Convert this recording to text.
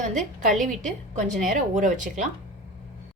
வந்து கழுவிட்டு கொஞ்ச நேரம் ஊற வச்சுக்கலாம்.